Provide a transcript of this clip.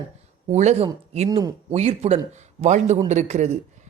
உலகம் இன்னும் உயிர்ப்புடன் வாழ்ந்து கொண்டிருக்கிறது.